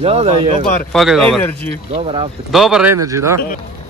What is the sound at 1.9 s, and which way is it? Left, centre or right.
Speech, right.